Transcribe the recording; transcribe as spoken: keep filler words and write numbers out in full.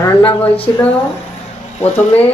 রান্না হয়েছিল প্রথমে।